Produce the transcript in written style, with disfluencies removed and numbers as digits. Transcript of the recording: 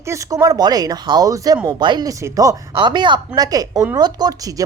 নীতিশ কুমার বলেন, হাউসে মোবাইল নিষিদ্ধ। আমি আপনাকে অনুরোধ করছি যে।